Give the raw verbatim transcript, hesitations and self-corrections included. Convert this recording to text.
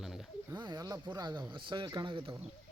ನನಗೆ. ಹಾಂ, ಎಲ್ಲ ಪೂರ ಆಗ್ಯಾವ, ಅಸಹ್ಯ ಕಾಣಕತ್ತಾವ.